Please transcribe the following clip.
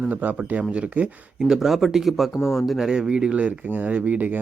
இந்த ப்ராப்பர்ட்டி அமைஞ்சிருக்கு. இந்த ப்ராப்பர்ட்டிக்கு பக்கமாக வந்து நிறைய வீடுகள் இருக்குங்க. நிறைய வீடுங்க.